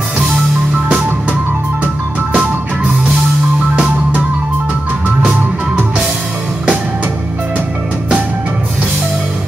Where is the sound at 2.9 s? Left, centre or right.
Centre.